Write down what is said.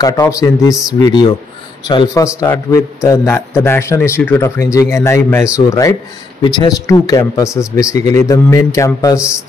Cutoffs in this video. So I'll first start with the National Institute of Engineering, NIE Mysore, right, which has two campuses basically. The main campus,